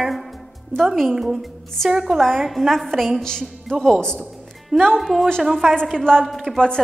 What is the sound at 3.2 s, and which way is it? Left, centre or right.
A woman's voice, centre.